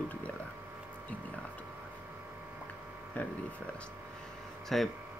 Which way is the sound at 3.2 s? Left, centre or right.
Left.